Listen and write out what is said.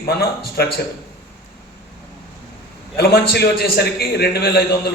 మన స్ట్రక్చర్. యలమంచిలి వచ్చేసరికి 2500.